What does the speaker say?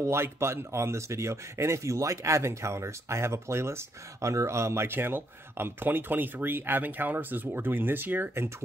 Like button on this video. And if you like advent calendars, I have a playlist under my channel. 2023 advent calendars is what we're doing this year, and